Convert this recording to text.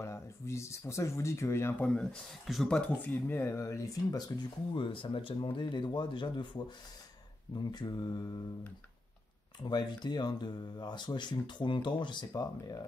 Voilà, c'est pour ça que je vous dis qu'il y a un problème, que je veux pas trop filmer les films, parce que du coup, ça m'a déjà demandé les droits déjà deux fois. Donc, on va éviter, hein, de... Alors, soit je filme trop longtemps, je sais pas, mais.